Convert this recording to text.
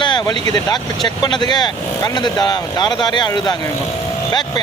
வலிக்குது. Doctor check பண்ணதுக்கு கண்ணு தார தாரையாக அழுதாங்க இவங்க. Back pain.